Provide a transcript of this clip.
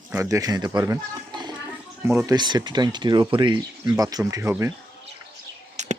আপনারা দেখে নিতে পারবেন। মূলত এই সেফটি ট্যাঙ্কিটির ওপরেই বাথরুমটি হবে।